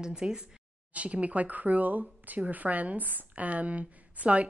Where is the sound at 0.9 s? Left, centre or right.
Right.